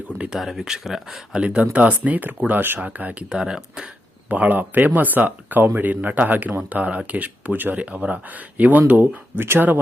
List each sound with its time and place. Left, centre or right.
0.3 s speech: centre
1.4 s speech: centre
3.3 s speech: centre
4.3 s speech: right